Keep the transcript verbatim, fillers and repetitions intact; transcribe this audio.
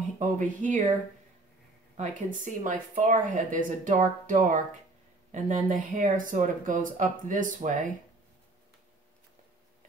Over here, I can see my forehead. There's a dark, dark, and then the hair sort of goes up this way.